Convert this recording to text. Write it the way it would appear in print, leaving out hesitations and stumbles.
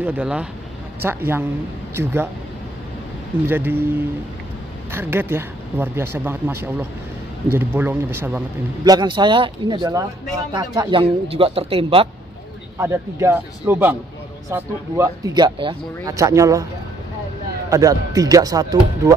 Ini adalah kaca yang juga menjadi target ya, luar biasa banget, Masya Allah, menjadi bolongnya besar banget ini. Di belakang saya ini adalah kaca yang juga tertembak, ada 3 lubang, 1, 2, 3 ya. Kacanya loh, ada 3, 1, 2,